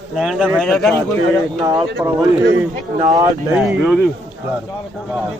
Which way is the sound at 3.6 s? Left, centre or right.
Centre.